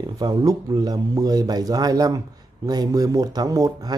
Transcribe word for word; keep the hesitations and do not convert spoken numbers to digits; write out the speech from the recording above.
Vào lúc là mười bảy giờ hai mươi lăm ngày mười một tháng một.